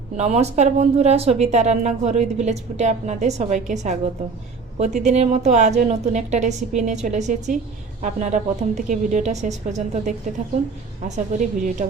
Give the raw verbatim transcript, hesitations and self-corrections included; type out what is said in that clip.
নমস্কার বন্ধুরা, সবিতা রান্নাঘর উইথ ভিলেজ ফুডে আপনাদের সবাইকে স্বাগত। প্রতিদিনের মতো আজও নতুন একটা রেসিপি নিয়ে চলে এসেছি। আপনারা প্রথম থেকে ভিডিওটা শেষ পর্যন্ত দেখতে থাকুন, আশা করি ভিডিওটা।